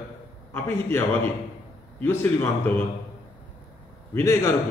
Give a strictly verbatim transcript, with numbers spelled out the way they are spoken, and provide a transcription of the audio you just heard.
අපි හිටියා වගේ ඉවසිලිවන්තව විනයගරුක.